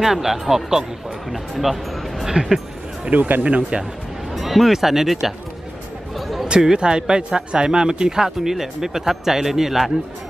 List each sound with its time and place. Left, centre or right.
0.0 s speech: centre
2.2 s speech: centre
3.1 s speech: right
3.4 s speech: right
4.3 s music: centre
4.7 s speech: centre
6.1 s music: centre
6.6 s speech: right
8.2 s speech: centre